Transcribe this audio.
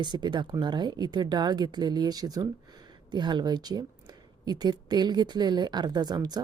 Recipe दाखवणार आहे. इथे डाळ घेतलेली आहे शिजून, ती हलवायची आहे. इथे तेल घेतलेलं आहे अर्धा चमचा.